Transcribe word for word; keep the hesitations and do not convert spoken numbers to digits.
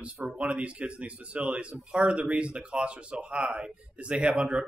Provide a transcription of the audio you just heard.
For one of these kids in these facilities. And part of the reason the costs are so high is they have under.